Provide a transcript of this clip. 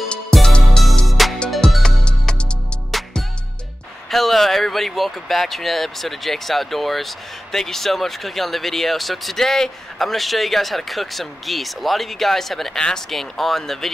Hello everybody, welcome back to another episode of Jake's Outdoors. Thank you so much for clicking on the video. So today, I'm going to show you guys how to cook some geese. A lot of you guys have been asking on the